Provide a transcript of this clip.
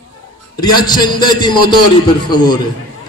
Riaccendete i motori, per favore.